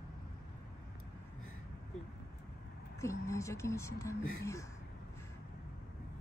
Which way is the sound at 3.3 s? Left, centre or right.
Centre.